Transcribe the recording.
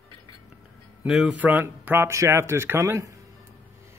New front prop shaft is coming.